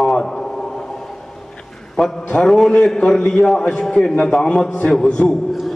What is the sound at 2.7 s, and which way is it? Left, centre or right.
A man's voice, left.